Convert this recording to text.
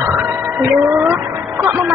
Loh, kok